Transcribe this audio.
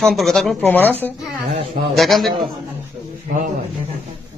সম্পর্ক, তার কোনো প্রমাণ আছে? দেখান দেখুন।